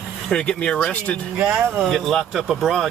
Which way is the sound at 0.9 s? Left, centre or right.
Left.